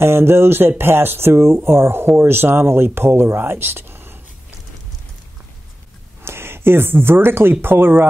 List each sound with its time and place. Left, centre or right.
0.0 s speech: right
6.2 s speech: right